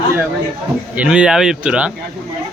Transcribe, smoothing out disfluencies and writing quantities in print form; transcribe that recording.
850 చెప్తురా?